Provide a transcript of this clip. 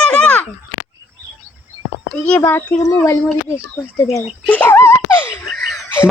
এবার থেকে মোবাইল মধ্যে বেশি কষ্ট দেয়।